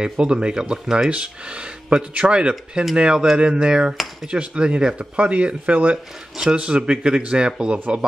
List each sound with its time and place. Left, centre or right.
0.0 s speech: centre
3.9 s dishes: centre
4.3 s speech: right